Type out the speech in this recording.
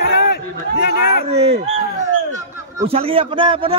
अरे उछल गई अपना अपना।